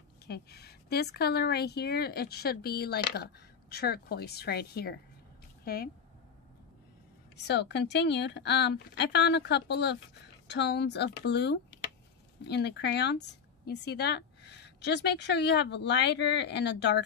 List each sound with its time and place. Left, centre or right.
0.3 s a woman's voice: left
7.4 s a woman's voice: left